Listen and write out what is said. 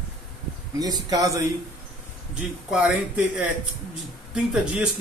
Nesse caso aí de 30 dias.